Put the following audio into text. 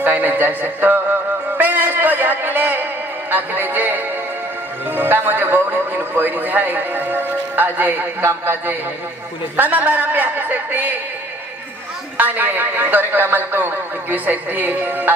काई नाही जाय सकतो। पेनास तो याकिले, आखिले जे काम जे बोवडी तीन पोयरी जाय। आजे काम काजे कामा बाराम बी आखी सकती। आणि दोरे कामाल तो हिकवी सकती।